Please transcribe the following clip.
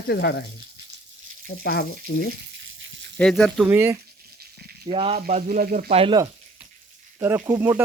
झाड आहे. हे पहा तुम्ही, हे जर तुम्ही या बाजूला जर पाहिलं तर खूप मोठं.